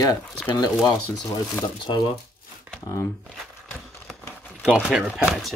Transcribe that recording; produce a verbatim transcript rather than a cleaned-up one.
Yeah, it's been a little while since I've opened up Toa. Um, it got a bit repetitive.